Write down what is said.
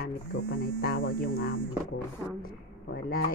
Gamit ko, panay tawag yung amo ko. Tama. Wala.